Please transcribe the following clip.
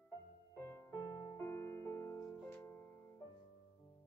(no speech)